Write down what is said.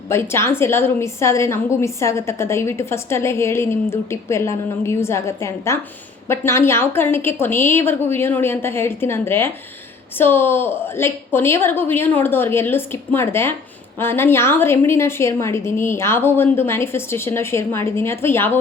By chance ಎಲ್ಲಾದರೂ miss ಆದರೆ ನಮಗೂ ಮಿಸ್ ಆಗುತ್ತಕ್ಕ, ದಯವಿಟ್ಟು ಫಸ್ಟಲ್ಲೇ ಹೇಳಿ, ನಿಮ್ಮದು ಟಿಪ್ ಎಲ್ಲನೂ ನಮ್ಗೆ ಯೂಸ್ ಆಗುತ್ತೆ ಅಂತ. ಬಟ್ ನಾನು ಯಾವ ಕಾರಣಕ್ಕೆ ಕೊನೆಯವರೆಗೂ ವಿಡಿಯೋ ನೋಡಿ ಅಂತ ಹೇಳ್ತೀನಂದರೆ, ಸೊ ಲೈಕ್ ಕೊನೆಯವರೆಗೂ ವಿಡಿಯೋ ನೋಡಿದವ್ರಿಗೆ ಎಲ್ಲೂ ಸ್ಕಿಪ್ ಮಾಡಿದೆ, ನಾನು ಯಾವ ರೆಮಿಡಿನ ಶೇರ್ ಮಾಡಿದ್ದೀನಿ, ಯಾವ ಒಂದು ಮ್ಯಾನಿಫೆಸ್ಟೇಷನ್ನ ಶೇರ್ ಮಾಡಿದ್ದೀನಿ ಅಥವಾ ಯಾವ.